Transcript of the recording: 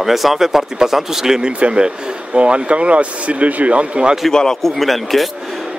Mais ça en fait partie, parce que an tun sigilen don ni fɛn bɛɛ. Bon, ani Cameroun ka style de jeu, an tun hakili b'a la k'u tun bɛna nin kɛ.